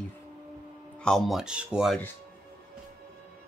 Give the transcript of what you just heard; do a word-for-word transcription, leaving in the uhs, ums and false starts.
How much score I just.